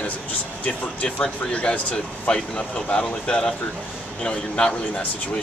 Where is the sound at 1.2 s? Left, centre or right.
Left.